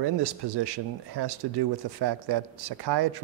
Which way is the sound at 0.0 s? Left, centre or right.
Right.